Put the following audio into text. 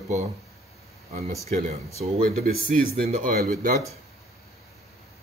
Pepper and my scallion. So we're going to be seasoning the oil with that.